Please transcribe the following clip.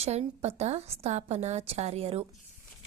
ಷಟ್ಪಥ ಸ್ಥಾಪನಾಚಾರ್ಯರು.